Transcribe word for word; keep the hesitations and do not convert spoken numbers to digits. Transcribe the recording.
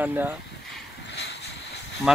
Ya.